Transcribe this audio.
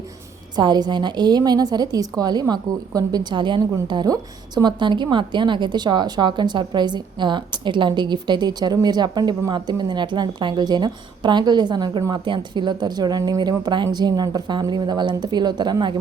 శారీస్ అయినా ఏమైనా సరే తీసుకోవాలి, మాకు కొనిపించాలి అనుకుంటారు. సో మొత్తానికి మా అత్తయ్య నాకైతే shock and surprise ఇట్లాంటి గిఫ్ట్ అయితే ఇచ్చారు. మీరు చెప్పండి, ఇప్పుడు మా అత్తయ్య మీద నేను ఎట్లాంటి ప్రాంకులు చేయను? ప్రాంకులు చేశాను అనుకోండి, మా అత్తయ్య ఎంత ఫీల్ అవుతారు చూడండి. మీరేమో ప్రాంక్ చేయండి అంటారు ఫ్యామిలీ మీద, వాళ్ళు ఎంత ఫీల్ అవుతారని నాకు.